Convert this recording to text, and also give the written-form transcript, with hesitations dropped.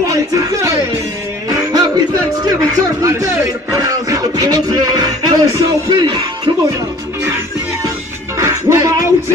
Today. Happy Thanksgiving Turkey Day. LSOB. Come on, y'all. Where my OGs?